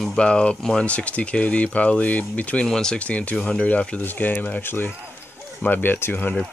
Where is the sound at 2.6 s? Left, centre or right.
Centre.